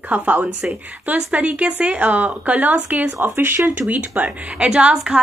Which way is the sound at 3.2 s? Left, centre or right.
Right.